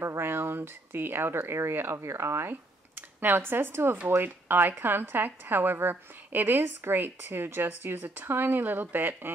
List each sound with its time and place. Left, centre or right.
0.0 s a sound: right
1.5 s speech: right
3.2 s a woman's voice: right